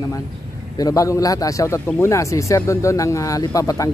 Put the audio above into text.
Naman. Pero bagong lahat, shoutout ko muna si Sir Dondon ng Lipa, Batangas.